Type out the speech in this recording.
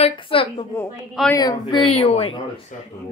Acceptable. I am videoing. Not acceptable.